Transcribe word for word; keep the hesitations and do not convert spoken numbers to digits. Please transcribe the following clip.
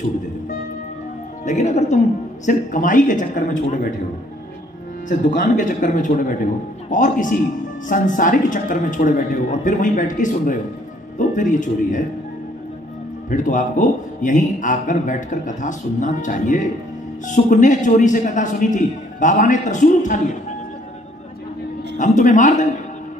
छूट दे दो। लेकिन अगर तुम सिर्फ कमाई के चक्कर में छोड़े बैठे हो, सिर्फ दुकान के चक्कर में छोड़े बैठे हो और किसी सांसारिक चक्कर में छोड़े बैठे हो और फिर वहीं बैठ के सुन रहे हो, तो फिर ये चोरी है। फिर तो आपको यहीं आकर बैठकर कथा सुनना चाहिए। सुख ने चोरी से कथा सुनी थी, बाबा ने त्रिशूल उठा लिया, हम तुम्हें मार देंगे।